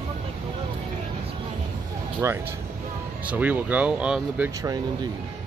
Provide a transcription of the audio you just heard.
Right. So we will go on the big train indeed.